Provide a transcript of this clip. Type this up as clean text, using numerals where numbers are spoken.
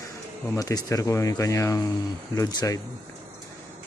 O matester ko yung kanyang load side.